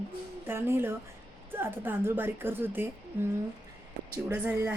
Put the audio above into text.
त्याला नेलं. आता तांदूळ बारीक करत होते. चिवडा झालेला.